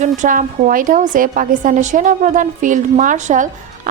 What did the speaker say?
Trump white হাউসে পাকিস্তানের সেনাপ্রধান ফিল্ড মার্শাল